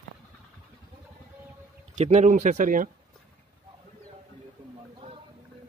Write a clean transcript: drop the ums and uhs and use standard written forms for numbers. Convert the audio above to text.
कितने रूम्स है सर यहाँ?